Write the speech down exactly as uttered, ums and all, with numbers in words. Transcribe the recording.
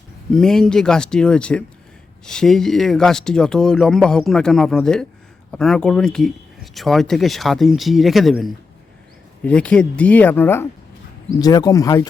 Main যে গাছটি রয়েছে সেই গাছটি যত লম্বা হোক না কেন আপনাদের, আপনারা করবেন কি, ছয় থেকে সাত ইঞ্চি রেখে দেবেন। রেখে দিয়ে আপনারা যেরকম হাইট।